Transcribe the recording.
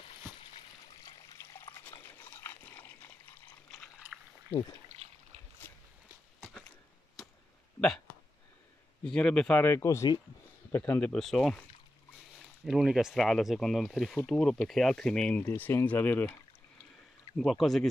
Beh, bisognerebbe fare così per tante persone. È l'unica strada secondo me per il futuro, perché altrimenti senza avere un qualcosa che